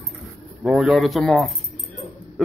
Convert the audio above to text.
Oh my god, it's a moth.